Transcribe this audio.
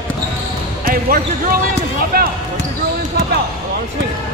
Hey, work your girl in and pop out. Work your girl in and pop out. Alana, swing it.